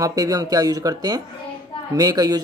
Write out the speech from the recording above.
वहाँ पे भी हम क्या यूज करते हैं, मे का यूज।